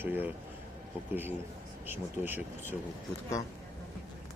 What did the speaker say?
Я покажу шматочок цього квитка.